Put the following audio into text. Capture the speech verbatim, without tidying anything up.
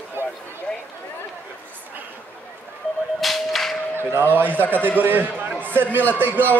Finálová jízda kategorie sedmi letech byla.